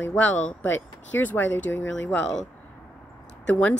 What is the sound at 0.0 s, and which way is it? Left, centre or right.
Speech, left.